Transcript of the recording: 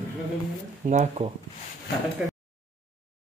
ನಾಲ್ಕು.